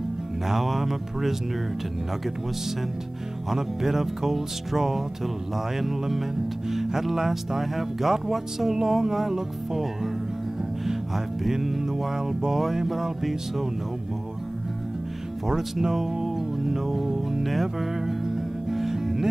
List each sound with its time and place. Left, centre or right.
0.5 s speech: centre
3.4 s speech: centre
11.5 s music: centre
12.7 s speech: centre
15.4 s music: centre